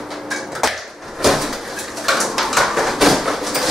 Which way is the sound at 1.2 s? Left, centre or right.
Centre.